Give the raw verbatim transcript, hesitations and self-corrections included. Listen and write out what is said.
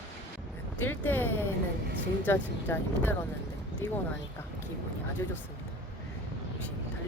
뛸 때는 진짜 진짜 힘들었는데 뛰고 나니까 기분이 아주 좋습니다. 역시.